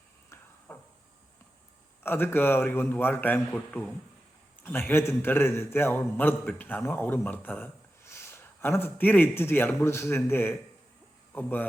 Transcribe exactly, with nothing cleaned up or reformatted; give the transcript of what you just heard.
ಅದಕ್ಕೆ ಅವ್ರಿಗೆ ಒಂದು ವಾರ ಟೈಮ್ ಕೊಟ್ಟು ನಾ ಹೇಳ್ತೀನಿ ತಡ್ರಿ ಅಂದೈತೆ. ಅವ್ರು ಮರೆತು ಬಿಟ್ಟು ನಾನು, ಅವರು ಮರ್ತಾರೆ. ಆನಂತರ ತೀರ ಇತ್ತೀಚೆಗೆ ಎರಡು ಮೂರು ದಿವಸದ ಹಿಂದೆ ಒಬ್ಬ.